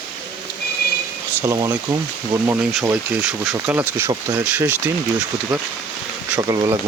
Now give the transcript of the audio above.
আসসালামু আলাইকুম, good morning সবাইকে, শুভ সকাল। আজকে সপ্তাহের শেষ দিন, বৃহস্পতিবার। সকালবেলা।